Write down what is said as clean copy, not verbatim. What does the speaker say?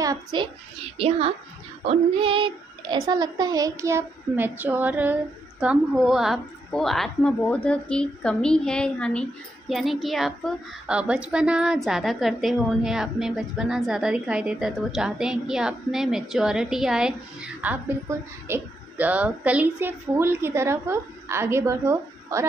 आपसे यहाँ उन्हें ऐसा लगता है कि आप मैच्योर कम हो, आपको आत्मबोध की कमी है, यानी कि आप बचपना ज़्यादा करते हो, उन्हें आप में बचपना ज़्यादा दिखाई देता है, तो वो चाहते हैं कि आप में मैच्योरिटी आए, आप बिल्कुल एक कली से फूल की तरफ आगे बढ़ो और।